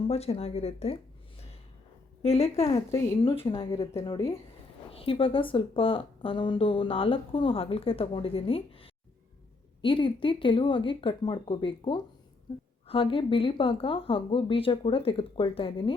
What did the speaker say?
ತುಂಬ ಚೆನ್ನಾಗಿರುತ್ತೆ. ಎಲೆಕಾಯಿ ಆದರೆ ಇನ್ನೂ ಚೆನ್ನಾಗಿರುತ್ತೆ ನೋಡಿ. ಇವಾಗ ಸ್ವಲ್ಪ ಒಂದು 4 ಹಾಗಲಕಾಯಿ ತೊಗೊಂಡಿದ್ದೀನಿ. ಈ ರೀತಿ ತೆಳುವಾಗಿ ಕಟ್ ಮಾಡ್ಕೋಬೇಕು. ಹಾಗೆ ಬಿಳಿ ಭಾಗ ಹಾಗೂ ಬೀಜ ಕೂಡ ತೆಗೆದುಕೊಳ್ತಾ ಇದ್ದೀನಿ.